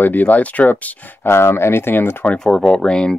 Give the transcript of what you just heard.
LED light strips, anything in the 24 volt range.